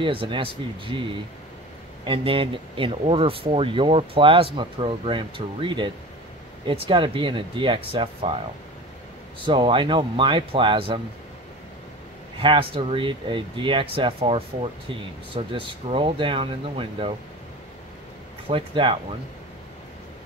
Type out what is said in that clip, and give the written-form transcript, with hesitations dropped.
As an SVG, and then in order for your Plasma program to read it, it's got to be in a DXF file. So I know my Plasm has to read a DXFR14. So just scroll down in the window, click that one.